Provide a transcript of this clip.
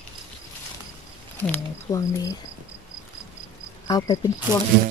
โห พวงนี้ เอาไปเป็นพวงอีก